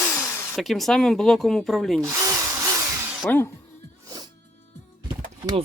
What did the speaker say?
З таким самим блоком управління. Понял? Ну,